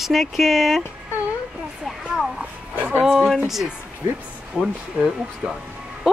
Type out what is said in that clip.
Schnecke. Das ja auch. Also ganz wichtig ist Quips und Obstgarten.